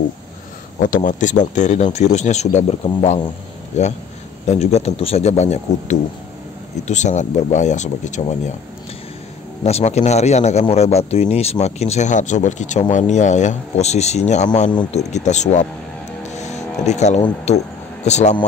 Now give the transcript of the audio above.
Otomatis bakteri dan virusnya sudah berkembang ya, dan juga tentu saja banyak kutu. Itu sangat berbahaya Sobat Kicau Mania. Nah, semakin hari anakan murai batu ini semakin sehat Sobat Kicau Mania ya, posisinya aman untuk kita suap. Jadi kalau untuk keselamatan